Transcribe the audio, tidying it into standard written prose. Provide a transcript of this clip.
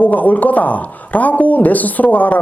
올 거다 라고 내 스스로가.